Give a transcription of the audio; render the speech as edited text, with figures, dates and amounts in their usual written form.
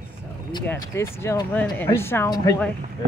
So we got this gentleman and Sean Boy.